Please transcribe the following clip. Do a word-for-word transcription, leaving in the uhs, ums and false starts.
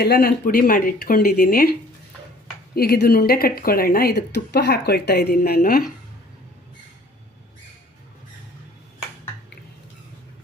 ಎಲ್ಲ ನಾನು ಪುಡಿ ಮಾಡಿ ಇಟ್ಕೊಂಡಿದ್ದೀನಿ. ಈಗ ಇದನ್ನ ಉಂಡೆ ಕಟ್ಕೊಳ್ಳೋಣ. ಇದಕ್ಕೆ ತುಪ್ಪ ಹಾಕ್ಕೊಳ್ತಾ ಇದ್ದೀನಿ ನಾನು.